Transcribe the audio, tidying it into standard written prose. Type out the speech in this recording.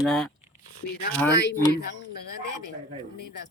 ละ มีทั้งไส้มีทั้งเนื้อเด้นี่ นี่ละ